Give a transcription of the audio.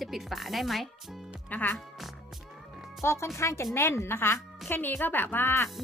จะปิดฝาได้ไหม นะคะ ก็ค่อนข้างจะแน่นนะคะ แค่นี้ก็แบบว่า